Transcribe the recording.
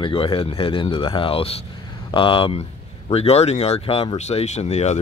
To go ahead and head into the house. Regarding our conversation the other